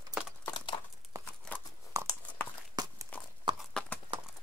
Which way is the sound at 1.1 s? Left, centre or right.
Centre.